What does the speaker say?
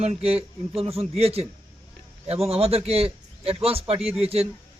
Information দিয়েছেন এবং আমাদেরকে অ্যাডভান্স পাঠিয়ে দিয়েছেন।